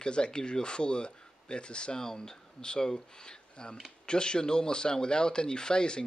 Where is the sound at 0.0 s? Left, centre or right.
Left.